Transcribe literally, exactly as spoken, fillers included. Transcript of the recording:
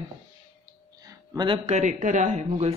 मतलब करे करा है मुगल।